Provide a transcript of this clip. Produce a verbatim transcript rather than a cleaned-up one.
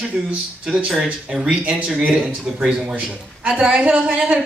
Introduced to the church and reintegrated into the praise and worship. A través de los años el